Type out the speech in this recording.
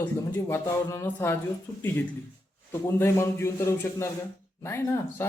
असलं म्हणजे वातावरणानं 6 दिवस सुट्टी घेतली तर कोणताही माणूस जिवंत राहू शकणार का? नाही ना. 6.